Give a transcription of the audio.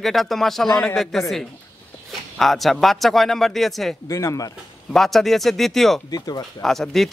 এটা তো মাশাআল্লাহ অনেক দেখতেছি। আচ্ছা, বাচ্চা কয় নাম্বার দিয়েছে? 2 নাম্বার। বাচ্চা দিয়েছে দ্বিতীয়। দ্বিতীয় বাচ্চা। আচ্ছা, দ্বিতীয়।